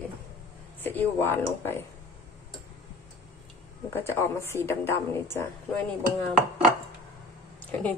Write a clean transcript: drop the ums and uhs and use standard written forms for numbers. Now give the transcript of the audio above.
ซีอิ๊วหวานลงไป มันก็จะออกมาสีดำๆ นี่จ้ะ หน่วยนี้บ่งาม อันนี้